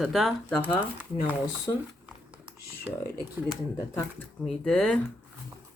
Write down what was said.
Da daha ne olsun? Şöyle kilidini de taktık mıydı?